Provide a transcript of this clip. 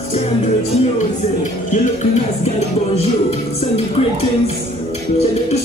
Cambridge music. You look nice, girl, bonjour. Send you greetings.